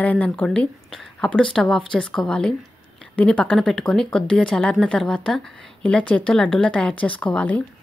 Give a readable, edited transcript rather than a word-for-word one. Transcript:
అయిందనుకోండి, అప్పుడు stove off చేసుకోవాలి. దీన్ని పక్కన పెట్టుకొని కొద్దిగా చల్లారిన తర్వాత ఇలా చేత్తో లడ్డూలా తయారు చేసుకోవాలి.